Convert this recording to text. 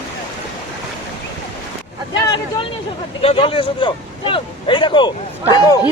জল নিয়ে এসো, যাও। এই দেখো দেখো।